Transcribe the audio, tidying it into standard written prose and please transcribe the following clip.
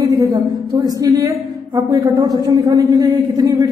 दिखेगा। तो इसके लिए आपको एक कटआउट सेक्शन दिखाने के लिए कितनी।